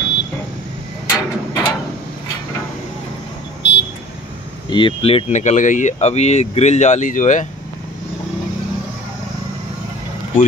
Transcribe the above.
ये प्लेट निकल गई है। अब ये ग्रिल जाली जो है पूरी।